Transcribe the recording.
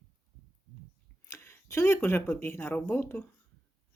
Чоловік уже побіг на роботу.